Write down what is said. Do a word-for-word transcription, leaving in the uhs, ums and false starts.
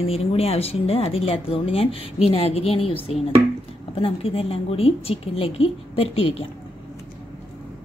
നീരും കൂടി ആവശ്യമുണ്ട്. അതില്ലാത്തതുകൊണ്ട് ഞാൻ വിനാഗിരിയാണ് യൂസ് ചെയ്യുന്നത്. അപ്പോൾ നമുക്കിതെല്ലാം കൂടി ചിക്കനിലേക്ക് പുരട്ടി വയ്ക്കാം.